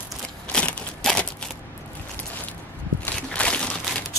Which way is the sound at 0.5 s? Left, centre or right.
Centre.